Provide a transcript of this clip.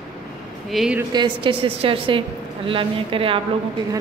यही रिक्वेस्ट है सिस्टर से, अल्लाह मियाँ करे आप लोगों के घर।